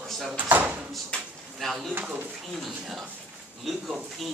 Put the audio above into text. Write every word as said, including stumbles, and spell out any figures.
Are some of the symptoms. Now, leukopenia, leukopenia.